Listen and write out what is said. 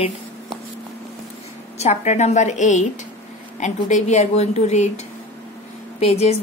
Chapter number 8, and today we are going to read pages.